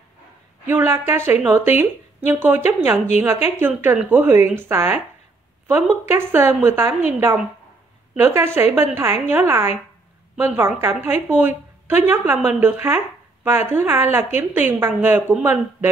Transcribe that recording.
Dù là ca sĩ nổi tiếng, nhưng cô chấp nhận diễn ở các chương trình của huyện, xã với mức cát xê 18.000 đồng. Nữ ca sĩ bình thản nhớ lại, mình vẫn cảm thấy vui. Thứ nhất là mình được hát và thứ hai là kiếm tiền bằng nghề của mình để.